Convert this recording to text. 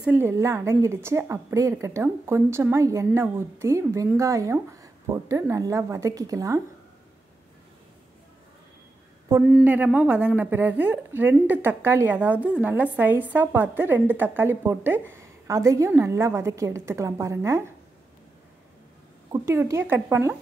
Whistle எல்லாம் அடங்கிடுச்சு, அப்படியே இருக்கட்டும். கொஞ்சமாக எண்ணெய் ஊற்றி வெங்காயம் போட்டு நல்லா வதக்கிக்கலாம். பொன்னிறமாக வதங்கின பிறகு 2 தக்காளி, அதாவது நல்லா சைஸாக பார்த்து 2 தக்காளி போட்டு அதையும் நல்லா வதக்கி எடுத்துக்கலாம். பாருங்கள், குட்டி குட்டியாக கட் பண்ணலாம்.